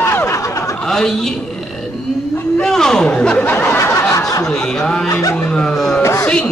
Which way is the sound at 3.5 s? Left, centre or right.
Left.